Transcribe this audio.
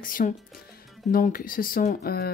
Donc ce sont